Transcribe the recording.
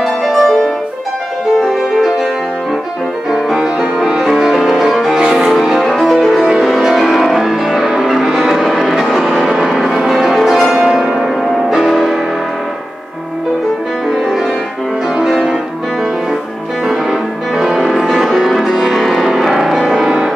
(no speech)